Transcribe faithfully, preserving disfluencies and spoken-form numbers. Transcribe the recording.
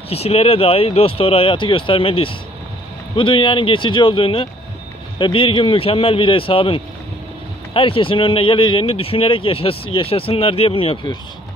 Kişilere dahi dosdoğru hayatı göstermeliyiz. Bu dünyanın geçici olduğunu ve bir gün mükemmel bir hesabın herkesin önüne geleceğini düşünerek yaşas- yaşasınlar diye bunu yapıyoruz.